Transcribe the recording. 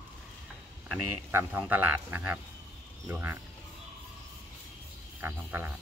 อันนี้ตามท้องตลาดนะครับ ดูฮะ ตามท้องตลาด